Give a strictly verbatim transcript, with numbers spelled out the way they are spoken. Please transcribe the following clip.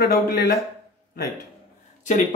Doubt இல்லைல்ல? Right, சரி.